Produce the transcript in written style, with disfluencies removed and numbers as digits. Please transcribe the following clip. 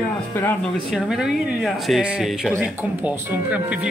Sperando che sia una meraviglia, è Sì, cioè così composto, un preamplificatore.